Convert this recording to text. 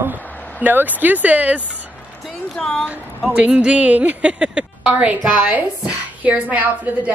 No excuses. Ding dong. Oh, ding ding. All right, guys, here's my outfit of the day.